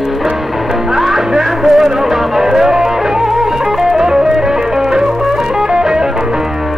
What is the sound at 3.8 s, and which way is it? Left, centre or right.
Music, centre.